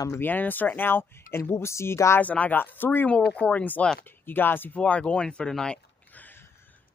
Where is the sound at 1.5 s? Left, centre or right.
Left.